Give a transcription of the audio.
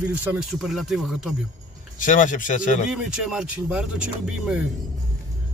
W samych superlatywach o tobie. Trzyma się, przyjacielu. Lubimy cię, Marcin, bardzo cię lubimy.